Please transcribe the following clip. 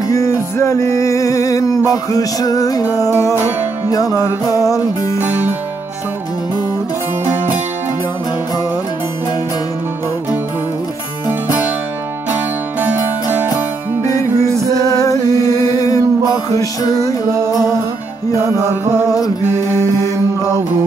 Güzelin bakışıyla yanar kalbim, savrulursun, yanar kalbim, kavrulursun. Bir güzelin bakışıyla yanar kalbim, kavrulursun.